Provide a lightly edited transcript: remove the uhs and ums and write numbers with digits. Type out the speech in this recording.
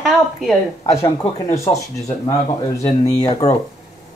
Help you. Actually, I'm cooking those sausages at the moment. I got those in the grill.